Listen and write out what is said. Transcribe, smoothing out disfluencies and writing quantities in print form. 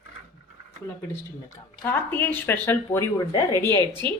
ஃபுல்லாக பிடிச்சிட்டு இருக்காங்க. கார்த்திகை ஸ்பெஷல் பொரி உருண்டை ரெடி ஆயிடுச்சு.